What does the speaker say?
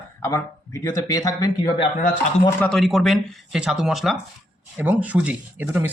আমার ভিডিওতে পেয়ে থাকবেন, কীভাবে আপনারা ছাতু মশলা তৈরি করবেন, সেই ছাতু মশলা এবং সুজি, এ দুটো।